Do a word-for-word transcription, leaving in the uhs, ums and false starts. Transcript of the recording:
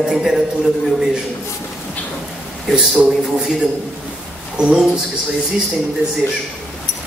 A temperatura do meu beijo. Eu estou envolvida com mundos que só existem no desejo.